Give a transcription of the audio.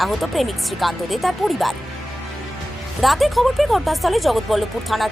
আহত প্রেমিক শ্রীকান্ত দে তার পরিবার। রাতে খবর পেয়ে ঘটনাস্থলে জগৎবল্লভপুর থানার